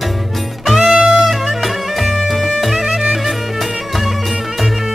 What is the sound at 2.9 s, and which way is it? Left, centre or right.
Music, centre.